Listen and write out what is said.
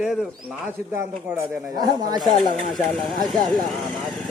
లేదు, నా సిద్ధాంతం కూడా అదేనయ్యా. మాషాల్లా మాషాల్లా మాషాల్లా. నా.